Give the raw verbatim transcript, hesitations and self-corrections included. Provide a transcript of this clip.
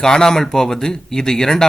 காணாமல் போவது இது இரண்டாம்.